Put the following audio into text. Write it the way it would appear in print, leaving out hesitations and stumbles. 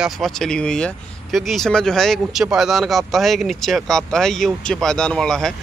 आसपास चली हुई है, क्योंकि इसमें जो है एक ऊंचे पायदान का आता है, एक नीचे का आता है। ये ऊंचे पायदान वाला है।